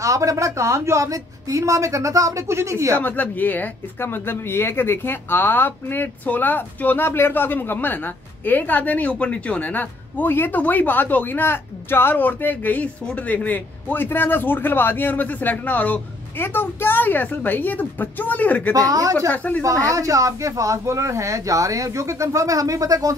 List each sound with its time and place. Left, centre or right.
0.0 s a woman's voice: right
3.0 s speech: left
18.7 s speech: right
19.3 s speech: centre
19.9 s speech: right